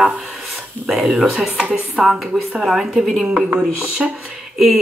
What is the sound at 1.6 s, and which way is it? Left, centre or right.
Speech, right.